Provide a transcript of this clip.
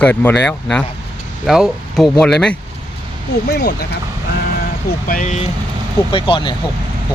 กิดหมดแล้วนะ แล้วปลูกหมดเลยไหม ปลูกไม่หมดนะครับปลูกไปก่อนเนี่ยหก